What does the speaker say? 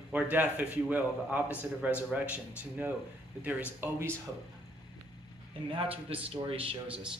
Or death, if you will, the opposite of resurrection, to know that there is always hope. And that's what this story shows us.